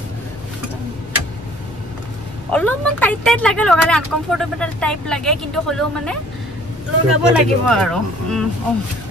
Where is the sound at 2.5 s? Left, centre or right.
Centre.